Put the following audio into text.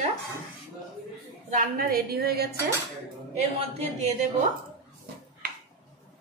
রান্না রেডি হয়ে গেছে। এর মধ্যে দিয়ে দেব।